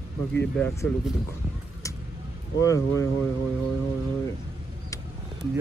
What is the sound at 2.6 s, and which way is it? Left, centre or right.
Speech, centre.